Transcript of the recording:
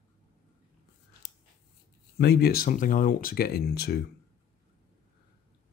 Maybe it's something I ought to get into.